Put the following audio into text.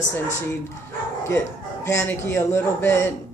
And she'd get panicky a little bit.